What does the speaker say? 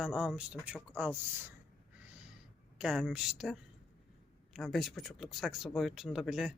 Ben almıştım, çok az gelmişti. Yani 5,5'luk saksı boyutunda bile.